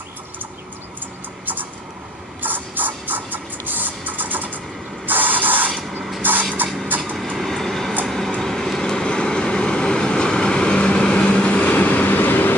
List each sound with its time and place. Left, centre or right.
1.4 s vehicle: right
2.4 s music: right
5.0 s spray: right
6.2 s music: right
6.6 s vehicle: right
7.3 s train: centre
8.4 s vehicle: centre; by 11.7 s left
11.7 s vehicle: left